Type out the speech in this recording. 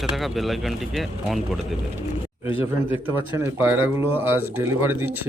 থাকা বেল আইকনটিকে অন করে দেবেন। এই যে ফ্রেন্ড দেখতে পাচ্ছেন, এই পায়রাগুলো আজ ডেলিভারি দিচ্ছি।